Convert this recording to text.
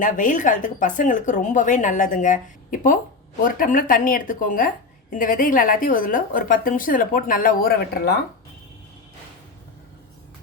வெயில் காலத்துக்கு பசங்களுக்கு ரொம்பவே நல்லதுங்க. இப்போது ஒரு டம்ளர் தண்ணி எடுத்துக்கோங்க. இந்த விதைகள் எல்லாத்தையும் இதில் ஒரு 10 நிமிஷம் இதில் போட்டு நல்லா ஊற விட்டுறலாம்.